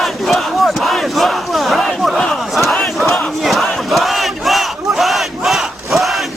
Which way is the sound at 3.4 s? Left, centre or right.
Centre.